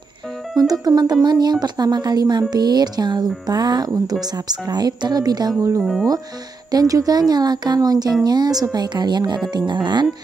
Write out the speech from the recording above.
Untuk teman-teman yang pertama kali mampir, jangan lupa untuk subscribe terlebih dahulu dan juga nyalakan loncengnya supaya kalian gak ketinggalan.